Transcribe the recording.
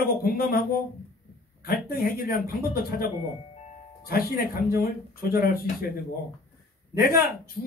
공감하고 갈등 해결을 위한 방법도 찾아보고 자신의 감정을 조절할 수 있어야 되고 내가.